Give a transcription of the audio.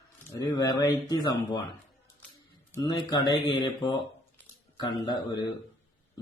ഒരു വെറൈറ്റി സംഭവമാണ്. ഇന്ന് കടയിൽ കയറിയപ്പോൾ കണ്ട ഒരു